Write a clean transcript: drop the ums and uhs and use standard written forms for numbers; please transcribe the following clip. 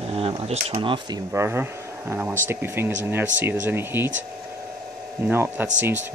I'll just turn off the inverter, and I want to stick my fingers in there to see if there's any heat. No, that seems to